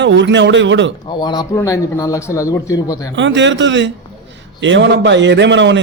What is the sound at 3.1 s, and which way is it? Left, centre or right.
Speech, right.